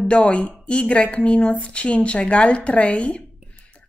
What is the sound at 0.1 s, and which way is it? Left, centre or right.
Speech, left.